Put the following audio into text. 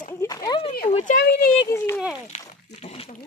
पूछा भी नहीं है किसी ने।